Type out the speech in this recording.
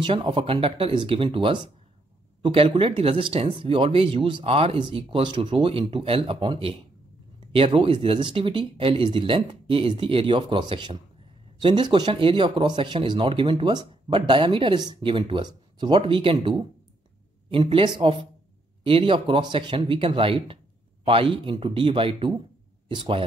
Of a conductor is given to us. To calculate the resistance, we always use R is equals to rho into L upon A. Here rho is the resistivity, L is the length, A is the area of cross section. So in this question, area of cross section is not given to us, but diameter is given to us. So what we can do, in place of area of cross section, we can write pi into d by 2 square.